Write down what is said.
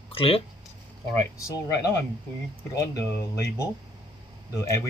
Clear. Alright, so right now I'm going to put on the label, the